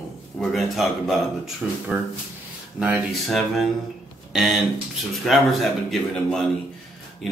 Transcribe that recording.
We're going to talk about the Trooper 97, and subscribers have been giving him money.